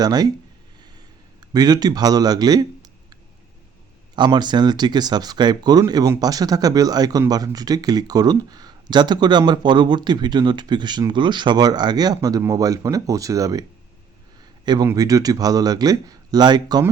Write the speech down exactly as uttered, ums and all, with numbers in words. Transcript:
জানাই, ভিডিওটি ভালো লাগলে আমার চ্যানেলটিকে সাবস্ক্রাইব করুন এবং পাশে থাকা বেল আইকন বাটনটিতে ক্লিক করুন, যাতে করে আমার পরবর্তী ভিডিও নোটিফিকেশনগুলো সবার আগে আপনাদের মোবাইল ফোনে পৌঁছে যাবে। এবং ভিডিওটি ভালো লাগলে লাইক, কমেন্ট।